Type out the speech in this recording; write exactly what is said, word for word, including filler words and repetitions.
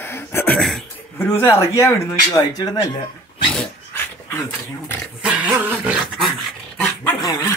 ഒരു ദിവസം ഇറക്കിയാ വിടുന്നു, എനിക്ക് വായിച്ചിടുന്നല്ല.